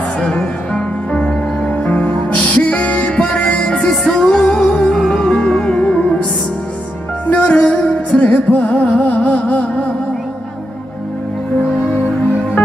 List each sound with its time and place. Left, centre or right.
0.7 s music: left
3.3 s music: left
3.6 s music: centre
5.7 s music: left
7.2 s music: left